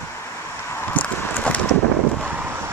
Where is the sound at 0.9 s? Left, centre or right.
Left.